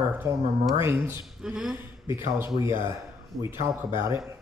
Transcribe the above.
Former Marines, because we talk about it.